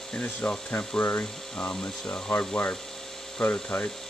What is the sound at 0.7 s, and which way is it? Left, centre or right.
Speech, left.